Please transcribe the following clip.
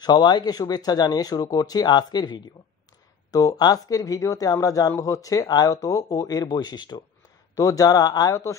সবাইকে শুভেচ্ছা জানিয়ে শুরু করছি আজকের ভিডিও। তো আজকের ভিডিওতে আমরা জানব হচ্ছে আয়ত ও এর বৈশিষ্ট্য। তো যারা আয়ত